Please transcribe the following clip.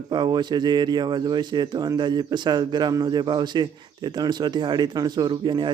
ભાવ હોય છે, જે એરિયા વાઇઝ હોય છે. તો અંદાજે 50 ગ્રામનો જે ભાવ છે તે 300થી 350 રૂપિયાની.